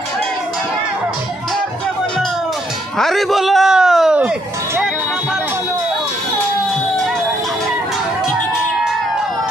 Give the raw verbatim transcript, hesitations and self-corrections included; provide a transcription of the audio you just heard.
हरी बोलो।